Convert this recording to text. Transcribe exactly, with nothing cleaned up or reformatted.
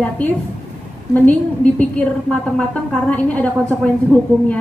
Negatif, mending dipikir matang-matang karena ini ada konsekuensi hukumnya.